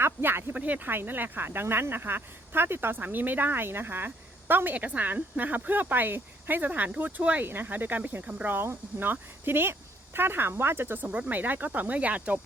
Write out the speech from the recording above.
อัพหย่าที่ประเทศไทยนั่นแหละค่ะ ดังนั้นนะคะ ถ้าติดต่อสามีไม่ได้นะคะ ต้องมีเอกสารนะคะ เพื่อไปให้สถานทูตช่วยนะคะ โดยการไปเขียนคำร้องเนาะทีนี้ถ้าถามว่าจะจดสมรสใหม่ได้ก็ต่อเมื่อหย่าจบ